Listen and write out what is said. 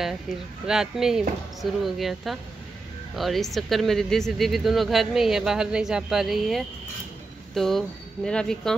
फिर रात में ही शुरू हो गया था। और इस चक्कर में रिद्धि सिद्धि भी दोनों घर में ही है, बाहर नहीं जा पा रही है। तो मेरा भी काम।